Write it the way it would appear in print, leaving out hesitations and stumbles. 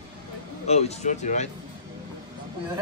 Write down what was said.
Oh, it's dirty, right?